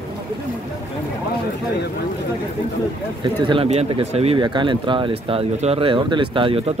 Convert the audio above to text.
Este es el ambiente que se vive acá en la entrada del estadio, todo alrededor del estadio. Todo.